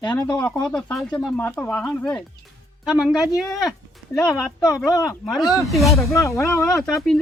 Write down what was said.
એને તો આખો તો ચાલશે, મારે તો વાહન છે. આ મંગાજી, એટલે વાત તો હંભળો, મારી પૂરતી વાત હંભળો. વળા વળા ચા પીને.